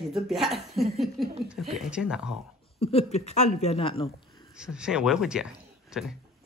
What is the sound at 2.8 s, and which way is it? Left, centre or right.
Speech, left.